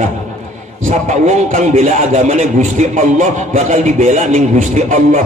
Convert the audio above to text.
Sapa wong kang bela agamane Gusti Allah bakal dibela ning Gusti Allah.